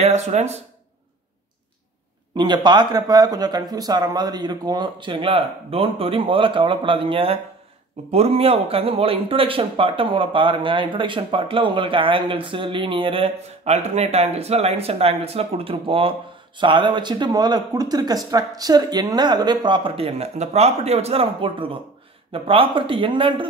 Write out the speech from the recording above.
Students, நீங்கள் பார்க்குறப்ப கொஞ்சம் கன்ஃபியூஸ் ஆகிற மாதிரி இருக்கும், சரிங்களா? Don't worry, முதல்ல கவலைப்படாதீங்க. பொறுமையாக உட்காந்து முதல்ல இன்ட்ரொடக்ஷன் பார்ட்டை முதல்ல பாருங்கள். இன்ட்ரொடக்ஷன் பார்ட்டில் உங்களுக்கு angles, linear, alternate ஆங்கிள்ஸில், lines and ஆங்கிள்ஸில் கொடுத்துருப்போம். ஸோ அதை வச்சுட்டு முதல்ல கொடுத்துருக்க ஸ்ட்ரக்சர் என்ன, அதோடைய ப்ராப்பர்ட்டி என்ன, அந்த ப்ராப்பர்ட்டியை வச்சு தான் நம்ம போட்டிருக்கோம். இந்த ப்ராப்பர்ட்டி என்னன்றது.